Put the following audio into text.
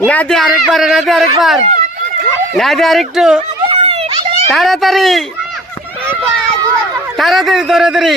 না দে আরেকবার, না দে আরেকবার, না দে আরেকটু, তাড়াতাড়ি তাড়াতাড়ি, তাড়াতাড়ি।